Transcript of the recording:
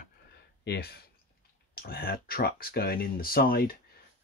If I had trucks going in the side.